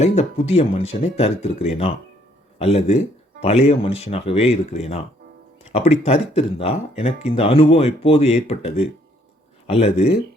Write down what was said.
இந்த புதிய மனுஷனை தரித்திருக்கிறேனா அல்லது பழைய மனுஷனாகவே இருக்கிறேனா? அப்படி தரித்திருந்தா எனக்கு இந்த அனுபவம் எப்போது ஏற்பட்டது? அல்லது